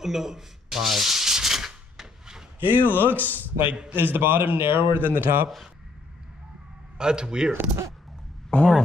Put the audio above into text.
Enough. 5. He looks like, is the bottom narrower than the top? That's weird. Oh.